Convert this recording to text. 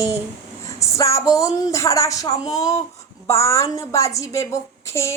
শ্রাবণ ধারা সম বান বাজিবে বক্ষে।